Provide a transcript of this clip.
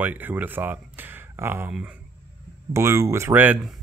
White, who would have thought? Blue with red.